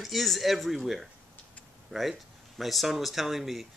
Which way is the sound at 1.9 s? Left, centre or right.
Centre.